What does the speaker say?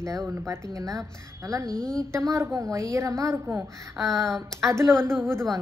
ஒன்று பார்த்தீங்கன்னா நல்லா நீட்டமாக இருக்கும், உயரமாக இருக்கும். அதில் வந்து ஊதுவாங்க.